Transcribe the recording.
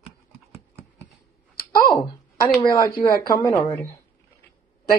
Oh, I didn't realize you had come in already. Thank